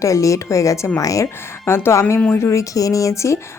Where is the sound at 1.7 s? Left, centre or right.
Left.